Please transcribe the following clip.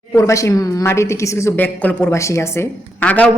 প্রবাসী মাটিতে কিছু কিছু ব্যাককল প্রবাসী আছে। আগাও।